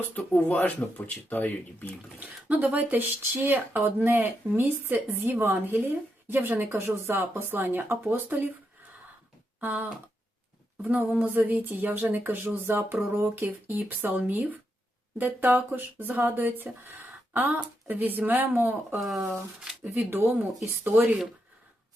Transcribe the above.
Просто уважно почитають Біблію. Ну, давайте ще одне місце з Євангелія. Я вже не кажу за послання апостолів в Новому Завіті, я вже не кажу за пророків і псалмів, де також згадується. А візьмемо відому історію.